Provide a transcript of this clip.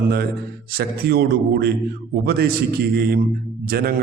ശക്തിയോടുകൂടി ഉപദേശിക്കുകയും ജനങ്ങൾ.